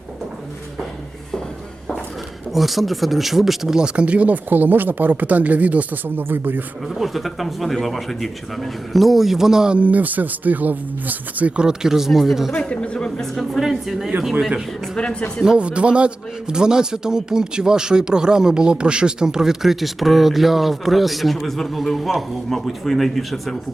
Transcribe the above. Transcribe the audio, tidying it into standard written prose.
Олександр Федорович, вибачте, будь ласка, Андрій Іванов, Коло, можна пару питань для відео стосовно виборів? Розумієте, так там дзвонила ваша дівчина мені вже. Ну, і вона не все встигла в цій короткій розмові. Да. Давайте ми зробимо прес-конференцію, на якій Я думаю, ми теж. зберемося всі. Ну, в 12 пункті вашої програми було про щось там про відкритість для преси. Якщо ви звернули увагу, мабуть, ви найбільше це.